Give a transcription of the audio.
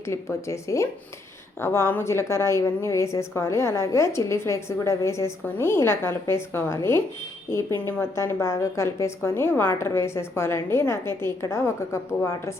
Clip వచ్చేసి వాము, జీలకర్ర ఇవన్నీ వేసేసుకోవాలి. అలాగే చిల్లీ ఫ్లేక్స్ కూడా వేసేసుకొని ఇలా కలిపేసుకోవాలి. ఈ పిండి మొత్తాన్ని బాగా కలిపేసుకొని వాటర్ వేసేసుకోవాలండి. నాకైతే ఇక్కడ ఒక కప్పు వాటర్.